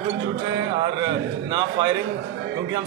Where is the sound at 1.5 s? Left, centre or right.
Centre.